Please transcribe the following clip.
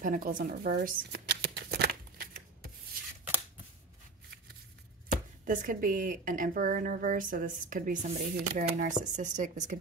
Pentacles in reverse. This could be an Emperor in reverse, so this could be somebody who's very narcissistic. This could